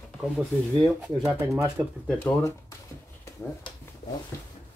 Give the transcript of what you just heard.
Como vocês veem, eu já tenho máscara protetora, né? Então,